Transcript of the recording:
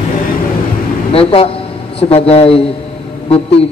Baik, Pak, sebagai bukti.